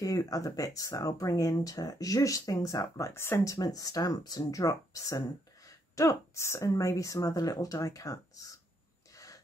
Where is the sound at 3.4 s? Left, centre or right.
Left.